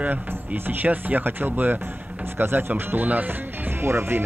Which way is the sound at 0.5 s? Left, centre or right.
Right.